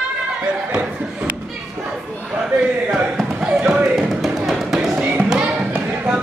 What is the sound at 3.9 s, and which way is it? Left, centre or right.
Music, centre.